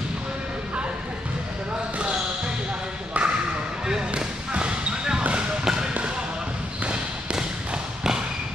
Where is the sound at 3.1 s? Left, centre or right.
Right.